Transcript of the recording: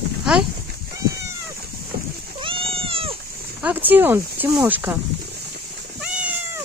Ай? А где он, Тимошка?